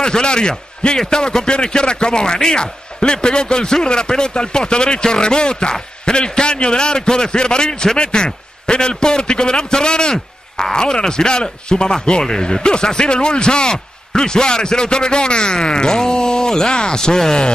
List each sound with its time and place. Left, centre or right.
0.0 s a man's voice: left